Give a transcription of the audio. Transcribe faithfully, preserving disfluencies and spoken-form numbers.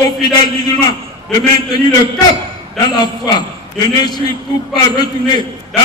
Aux fidèles musulmans de maintenir le cap dans la foi, de ne surtout pas retourner dans